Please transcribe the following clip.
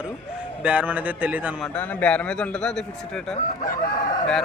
బేరం అనేది తెలియదు అనమాట. బేరం అయితే ఉంటుందా? అదే ఫిక్స్డ్ రేటా? బేరం.